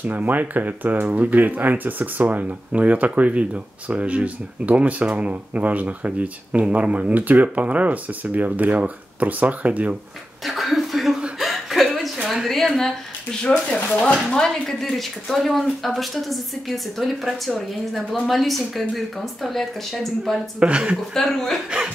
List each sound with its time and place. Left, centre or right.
0.0 s speech: right
10.4 s a sound: centre
11.3 s chuckle: centre
12.4 s a sound: centre
13.4 s speech: centre
20.5 s speech: centre
21.1 s speech: centre
21.6 s speech: centre